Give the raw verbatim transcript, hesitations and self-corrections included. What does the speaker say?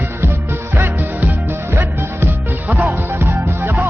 셋, 넷, 다섯, 여섯.